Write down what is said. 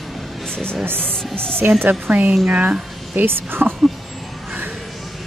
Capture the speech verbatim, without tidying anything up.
This is a Santa playing uh, baseball.